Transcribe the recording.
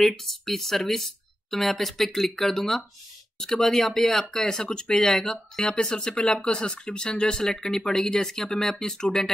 Speech service, तो मैं यहाँ पे इस पर क्लिक कर दूंगा। उसके बाद यहाँ पे आपका ऐसा कुछ पेज आएगा। यहाँ पे सबसे पहले आपको सब्सक्रिप्शन जो है सेलेक्ट करनी पड़ेगी। जैसे कि यहाँ पे मैं अपनी स्टूडेंट।